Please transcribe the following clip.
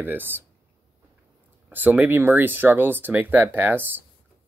This. So maybe Murray struggles to make that pass.